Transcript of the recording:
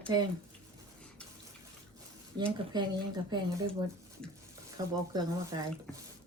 แพง อิหยังกับแพงอิหยังกับแพงได้บ่ เขาบอกเครื่องเอามาขาย